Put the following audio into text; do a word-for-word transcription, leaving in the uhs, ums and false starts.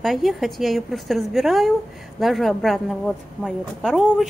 Поехать, я ее просто разбираю, ложу обратно вот мою эту коробочку.